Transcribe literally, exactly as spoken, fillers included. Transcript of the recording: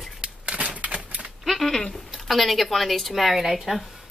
Mm-mm-mm. I'm gonna give one of these to Mary later.